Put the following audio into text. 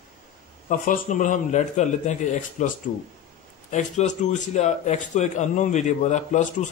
अब first number हम late कर लेते हैं कि x plus 2, x plus 2, इसीलिए x तो एक अननोन वेरिएबल है, प्लस 2।